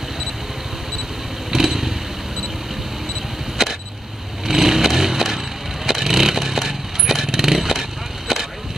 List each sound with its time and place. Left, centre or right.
1.5 s motorcycle: centre
4.5 s vehicle: centre